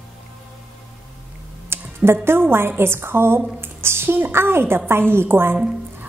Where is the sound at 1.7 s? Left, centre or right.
Right.